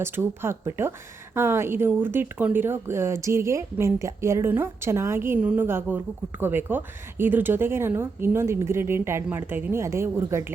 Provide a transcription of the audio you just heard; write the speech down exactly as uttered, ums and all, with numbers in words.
ಅಷ್ಟು ಉಪ್ಪು ಹಾಕ್ಬಿಟ್ಟು ಇದು ಹುರಿದಿಟ್ಕೊಂಡಿರೋ ಜೀರಿಗೆ, ಮೆಂತ್ಯ ಎರಡೂ ಚೆನ್ನಾಗಿ ನುಣ್ಣಗಾಗೋವರೆಗೂ ಕುಟ್ಕೋಬೇಕು. ಇದ್ರ ಜೊತೆಗೆ ನಾನು ಇನ್ನೊಂದು ಇಂಗ್ರೀಡಿಯೆಂಟ್ ಆ್ಯಡ್ ಮಾಡ್ತಾಯಿದ್ದೀನಿ, ಅದೇ ಹುರ್ಗಡ್ಲೆ.